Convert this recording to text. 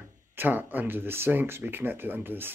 Tap under the sink, so we connect it under the